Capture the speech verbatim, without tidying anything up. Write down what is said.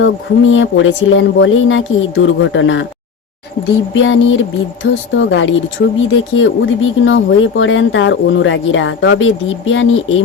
ঘুমিয়ে পড়েছিলেন বলেই নাকি দুর্ঘটনা। দিব্যানীর বিধ্বস্ত গাড়ির ছবি দেখে উদ্বিগ্ন হয়ে পড়েন তার অনুরাগীরা। তবে দিব্যানী এই।